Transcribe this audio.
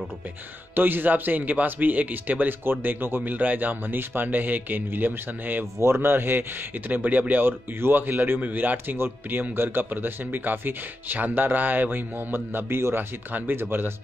रुपए। तो इस हिसाब से इनके पास भी एक स्टेबल स्कोर देखने को मिल रहा है, जहां मनीष पांडे है, केन विलियमसन है, वार्नर है, इतने बढ़िया बढ़िया, और युवा खिलाड़ियों में विराट सिंह और प्रियम गर्ग का प्रदर्शन भी काफ़ी शानदार रहा है। वहीं मोहम्मद नबी और राशिद खान भी ज़बरदस्त।